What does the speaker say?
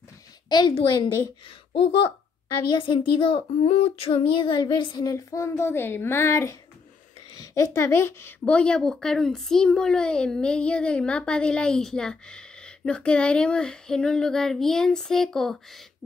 El duende. Hugo había sentido mucho miedo al verse en el fondo del mar. Esta vez voy a buscar un símbolo en medio del mapa de la isla. Nos quedaremos en un lugar bien seco.